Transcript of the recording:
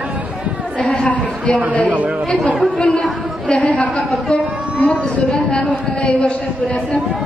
Ilaahay ha xifdiyo leeyahay, inta ku xunna Ilaahay ha ka qabto. Ummadda Somaliland waxaa leeyahay waa sheekh wanaagsan.